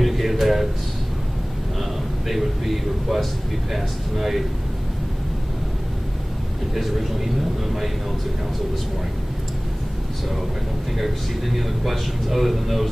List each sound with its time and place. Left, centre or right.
0.0 s a sound: centre
2.2 s speech: centre
6.7 s speech: centre
11.0 s speech: centre